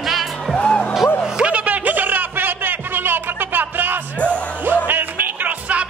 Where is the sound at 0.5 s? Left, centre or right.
Left.